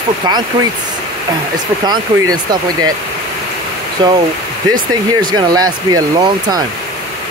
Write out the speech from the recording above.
For concrete, it's for concrete and stuff like that. So this thing here is gonna last me a long time.